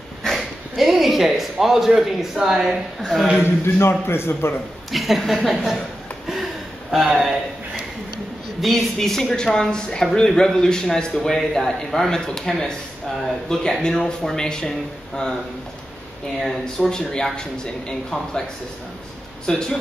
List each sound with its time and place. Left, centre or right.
0.3 s a man's voice: centre
3.1 s a woman's voice: centre
3.4 s a man's voice: left
4.9 s a woman's voice: centre
7.1 s a man's voice: centre
8.5 s speech: centre
16.3 s speech: centre
19.4 s speech: centre